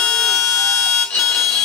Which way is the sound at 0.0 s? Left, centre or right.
Centre.